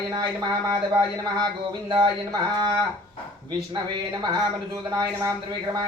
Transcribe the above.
नमः, माधवाय नमः, गोविन्दाय नमः, विष्णवे नमः, मधुसूदनाय नमः, त्रिविक्रमाय।